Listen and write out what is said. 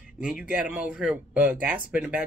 Then you got them over here gossiping about